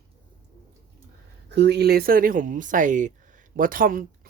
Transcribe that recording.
คือ Eraser นี่ผมใส่ bottom